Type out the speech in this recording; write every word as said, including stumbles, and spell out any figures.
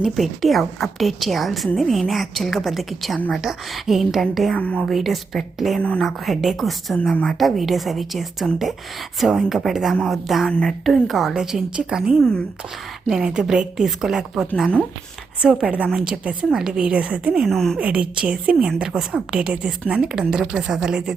పెట్టి అప్డేట్ చేయాల్సింది. నేనే యాక్చువల్గా బద్దకిచ్చాను అనమాట. ఏంటంటే అమ్మో వీడియోస్ పెట్టలేను, నాకు హెడేక్ వస్తుందన్నమాట వీడియోస్ అవి చేస్తుంటే. సో ఇంకా పెడదామా వద్దా అన్నట్టు ఇంకా ఆలోచించి, కానీ నేనైతే బ్రేక్ తీసుకోలేకపోతున్నాను. సో పెడదామని చెప్పేసి మళ్ళీ వీడియోస్ అయితే నేను ఎడిట్ చేసి మీ అందరి కోసం అప్డేట్ అయితే ఇస్తున్నాను. ఇక్కడ అందరూ ప్రసాదాలు అయితే.